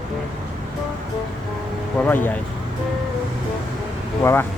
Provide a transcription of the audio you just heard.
กลัวป่ะใหญ่ กลัวป่ะ